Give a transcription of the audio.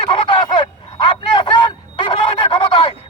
ক্ষমতায় আছেন, আপনি আছেন বিপ্লবীদের ক্ষমতায়।